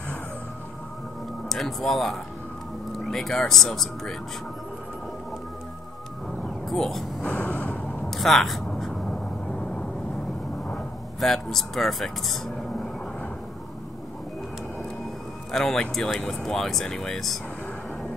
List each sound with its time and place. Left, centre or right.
1.5 s speech: centre
6.7 s speech: centre
7.2 s vehicle: centre
8.1 s a sound: centre
11.1 s speech: centre
15.5 s speech: centre